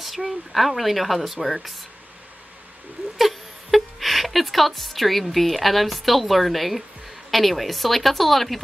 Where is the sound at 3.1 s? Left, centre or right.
Centre.